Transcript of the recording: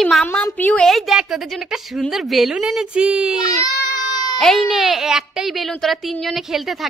মাম্মাম পিউ, এই দেখ তোদের জন্য একটা সুন্দর বেলুন এনেছি। এই নে, একটাই বেলুন, তোরা তিনজনে খেলতে থাক।